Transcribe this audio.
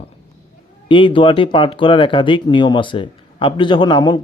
এই দোয়াটি পাঠ করার একাধিক নিয়ম আছে। আপনি যখন আমল